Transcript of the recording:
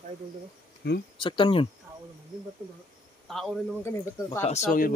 Idol, diba? Saktan yun. Tao naman yun. Ba't tao rin naman kami. Ba't Baka aswang yun.